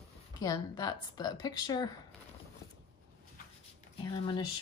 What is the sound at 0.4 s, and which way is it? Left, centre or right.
A woman's voice, centre.